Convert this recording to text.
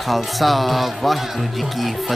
Khalsa, Waheguru ji Ki Fateh.